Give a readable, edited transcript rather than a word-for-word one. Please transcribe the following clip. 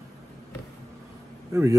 There we go.